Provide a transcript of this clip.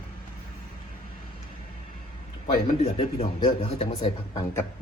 ปล่อยให้มันเดือดเด้อพี่น้องเด้อ เดี๋ยวเราจะมาใส่ผักปังกับ